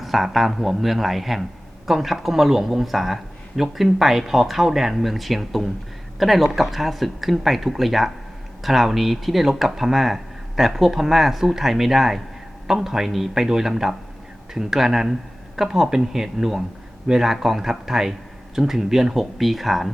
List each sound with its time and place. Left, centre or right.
0.0 s speech: centre